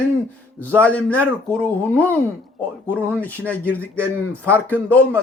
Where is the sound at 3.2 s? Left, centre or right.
Centre.